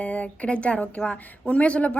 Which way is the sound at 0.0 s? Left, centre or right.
Left.